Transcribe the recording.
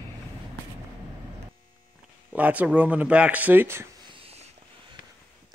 Lots of room in the back seat.